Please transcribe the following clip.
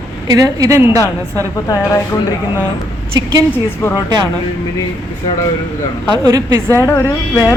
ഇതെന്താണ് സാർ ഇപ്പോൾ തയ്യാറായിക്കൊണ്ടിരിക്കുന്നത്? Chicken cheese പൊറോട്ടയാണ്. Mini പിസ്സയുടെ ഒരു ഇതാണ്. ഒരു പിസ്സയുടെ ഒരു വേറെ.